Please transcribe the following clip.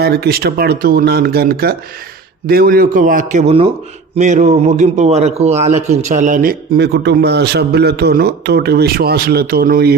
ఇష్టపడుతూ ఉన్నాను కనుక దేవుని యొక్క వాక్యమును మీరు ముగింపు వరకు ఆలకించాలని మీ కుటుంబ సభ్యులతోనూ తోటి విశ్వాసులతోనూ ఈ